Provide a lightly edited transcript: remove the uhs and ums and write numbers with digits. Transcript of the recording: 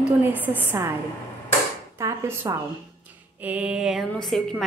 Necessário, tá, pessoal? Eu não sei o que mais.